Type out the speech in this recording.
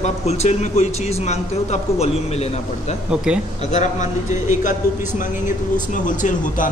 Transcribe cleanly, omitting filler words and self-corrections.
आप होलसेल में कोई चीज़ मांगते हो तो आपको वॉल्यूम में लेना पड़ता है। ओके। अगर आप मान लीजिए एक आध दो पीस मांगेंगे तो उसमें होलसेल होता।